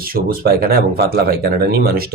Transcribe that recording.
সবুজ পায়খানা এবং পাতলা পায়খানাটা নিয়ে মানুষ।